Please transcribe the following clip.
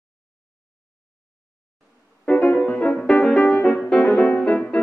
(no speech)